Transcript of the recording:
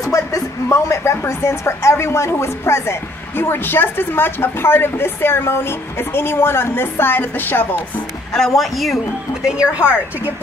What this moment represents for everyone who is present. You were just as much a part of this ceremony as anyone on this side of the shovels. And I want you, within your heart, to give